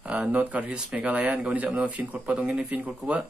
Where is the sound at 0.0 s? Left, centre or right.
Right.